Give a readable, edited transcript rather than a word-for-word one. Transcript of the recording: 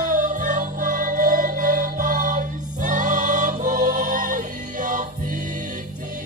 Samoa ia.